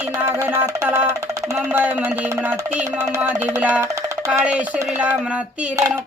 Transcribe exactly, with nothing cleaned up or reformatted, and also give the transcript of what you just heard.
नागनाथाला, मुंबईमध्ये म्हणा ती मम्मा देवीला, काळेश्वरीला म्हणा ती रेणुका.